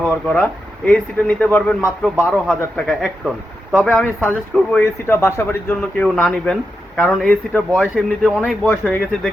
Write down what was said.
ব্যবহার করা। এই এসিটা নিতে পারবেন মাত্র 12,000 টাকা 1 টন। তবে আমি সাজেস্ট করবো এসিটা বাসা বাড়ির জন্য কেউ না নেবেন, কারণ এসিটার বয়স এমনিতে অনেক বয়স হয়ে গেছে।